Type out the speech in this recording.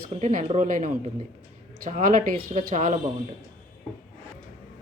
చేసుకుంటే నెల రోజులైనా ఉంటుంది. చాలా టేస్ట్గా చాలా బాగుంటుంది.